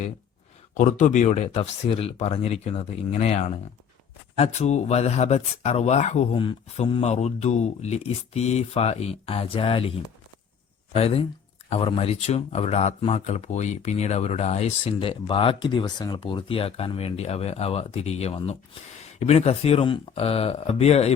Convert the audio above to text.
ഖുർത്തുബിയുടെ തഫ്സീറിൽ പറഞ്ഞിരിക്കുന്നത് ഇങ്ങനെയാണ്: മാതു വദഹബത് അർവാഹുഹും സുമ്മ റുദ്ദു ലിഇസ്തീഫാഇ അജാലിഹിം. അതായത് അവർ മരിച്ചു, അവരുടെ ആത്മാക്കൾ പോയി, പിന്നീട് അവരുടെ ആയുസ്സിന്റെ ബാക്കി ദിവസങ്ങൾ പൂർത്തിയാക്കാൻ വേണ്ടി അവ തിരികെ വന്നു. ഇബ്നു കസീറും.